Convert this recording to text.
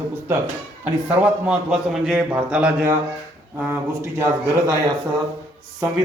पुस्तक आणि सर्वात महत्त्वाचं म्हणजे भारताला ज्या गोष्टीची आज गरज आहे असं संविधान.